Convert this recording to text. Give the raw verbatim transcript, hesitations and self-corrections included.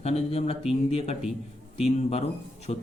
এখানে যদি আমরা তিন দিয়ে কাটি, তিন বারো।